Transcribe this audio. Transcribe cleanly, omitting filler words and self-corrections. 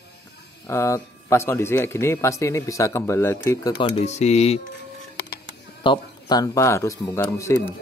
Pas kondisi kayak gini pasti ini bisa kembali lagi ke kondisi top tanpa harus membongkar mesin.